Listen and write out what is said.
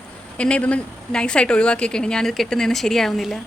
എന്നെ ഇതൊന്ന് നൈസായിട്ട് ഒഴിവാക്കിയൊക്കെയാണ്, ഞാനിത് കെട്ടുന്നതെന്ന് ശരിയാവുന്നില്ല.